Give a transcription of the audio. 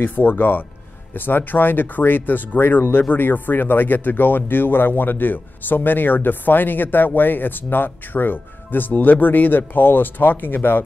Before God. It's not trying to create this greater liberty or freedom that I get to go and do what I want to do. So many are defining it that way. It's not true. This liberty that Paul is talking about